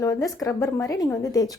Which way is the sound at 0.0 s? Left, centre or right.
Centre.